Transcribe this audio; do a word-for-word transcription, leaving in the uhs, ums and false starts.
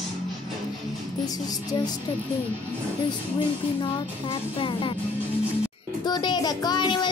This is just a dream. This will be not happen. Today the carnival.